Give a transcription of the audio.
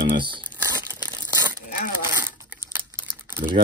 On this. There's got